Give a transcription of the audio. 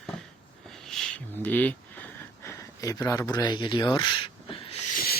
Şimdi Ebrar buraya geliyor.